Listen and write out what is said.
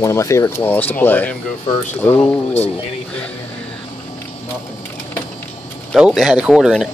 One of my favorite claws to play. I'm going to let him go first. I don't really see anything in here. Nothing. Oh, it had a quarter in it.